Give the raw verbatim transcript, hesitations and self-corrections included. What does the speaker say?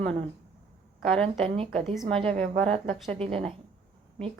म्हणून. कारण त्यांनी कधीच माझ्या व्यवहारात लक्ष दिले नाही. मी.